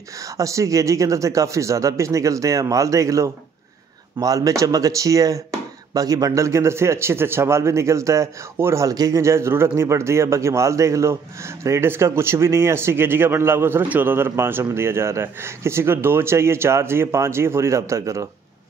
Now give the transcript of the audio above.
80 kg के अंदर से काफ़ी ज़्यादा पीस निकलते हैं। माल देख लो, माल में चमक अच्छी है। बाकी बंडल के अंदर से अच्छे से अच्छा माल भी निकलता है और हल्के की गुंजाइश ज़रूर रखनी पड़ती है। बाकी माल देख लो, रेट इसका कुछ भी नहीं है। 80 kg का बंडल आपको सिर्फ 14,500 में दिया जा रहा है। किसी को 2 चाहिए, 4 चाहिए, 5 चाहिए, फौरी रब्ता करो।